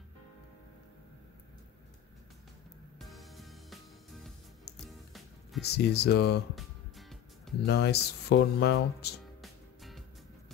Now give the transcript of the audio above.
This is a nice phone mount.